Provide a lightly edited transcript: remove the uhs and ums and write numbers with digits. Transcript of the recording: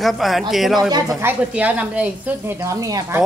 ครับอาหารเจเล่าให้ผมฟัง จะขายก๋วยเตี๋ยวนำไอ้ซุปเห็ดหอมเนี่ยผัก